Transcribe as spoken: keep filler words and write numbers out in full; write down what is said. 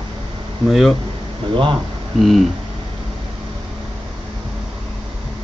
没有。没有啊。嗯。